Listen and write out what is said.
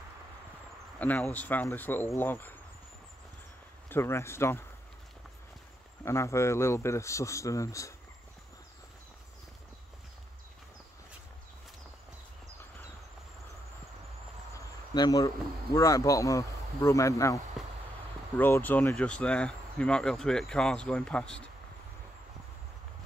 And Ella's found this little log to rest on and have a little bit of sustenance. Then we're right bottom of Broomhead now. Road's only just there. You might be able to hear cars going past.